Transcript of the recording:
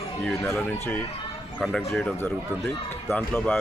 ఈ నెల నుంచి కండక్ట్ చేయడం జరుగుతుంది. దాంట్లో భాగంగా.